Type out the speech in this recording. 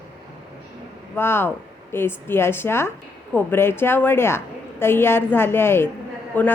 Wow, tasty अशा खोबऱ्याच्या वड्या तयार झाल्या आहेत. कोणा.